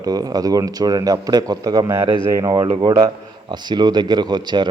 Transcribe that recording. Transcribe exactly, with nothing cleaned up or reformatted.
అదిగోండి చూడండి, అప్పుడే కొత్తగా మ్యారేజ్ అయిన వాళ్ళు కూడా ఆ సిలువ దగ్గరకు వచ్చారు.